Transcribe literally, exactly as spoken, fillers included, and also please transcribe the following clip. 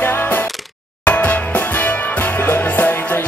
ลองใส่ใจ